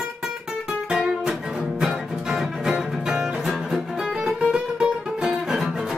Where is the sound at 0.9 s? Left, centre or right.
Centre.